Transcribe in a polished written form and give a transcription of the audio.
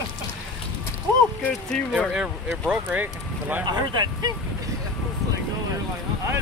Woo, good teamwork. It broke, right? The line I heard that. It's like, oh, I